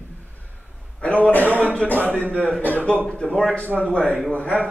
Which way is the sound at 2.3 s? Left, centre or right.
Centre.